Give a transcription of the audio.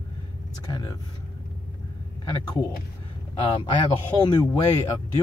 It's kind of cool. I have a whole new way of doing.